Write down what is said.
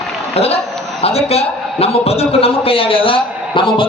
ಅದಲ್ಲ, ಅದಕ್ಕ ನಮ್ಮ ಬದುಕು ನಮ್ಮ ಕೈಯಾಗ ಅದ. ನಮ್ಮ.